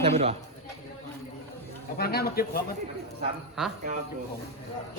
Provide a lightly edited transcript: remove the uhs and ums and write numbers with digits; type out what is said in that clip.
ใช่ไหมวะ เอาพนักงานมาเก็บของกันสัน ฮะ เก็บของ